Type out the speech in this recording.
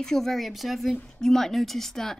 If you're very observant, you might notice that.